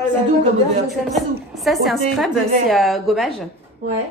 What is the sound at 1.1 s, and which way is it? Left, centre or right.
A woman's voice, centre.